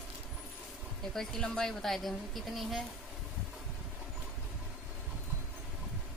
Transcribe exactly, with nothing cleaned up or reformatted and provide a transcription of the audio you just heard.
देखो इसकी लंबाई बता दूँ कितनी है।